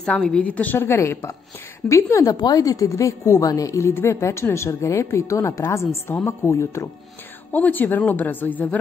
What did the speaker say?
Sami vidite, šargarepa. Bitno je da pojedete dve kuvane ili dve pečene šargarepe i to na prazan stomak ujutru. Ovo će vrlo brzo i za